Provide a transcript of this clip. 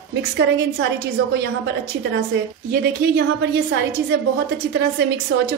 Mix करेंगे इन सारी चीज़ों को यहाँ पर अच्छी तरह से। ये देखिए यहाँ पर ये सारी चीज़ें बहुत अच्छी तरह से मिक्स हो चुकी।